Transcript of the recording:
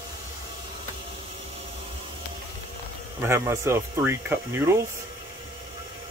I'm gonna have myself 3 cup noodles.